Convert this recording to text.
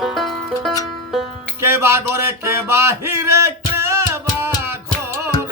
কে বা ঘরে, কে বাহিরে, কে বা।